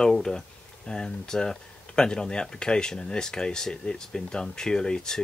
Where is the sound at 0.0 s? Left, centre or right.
Centre.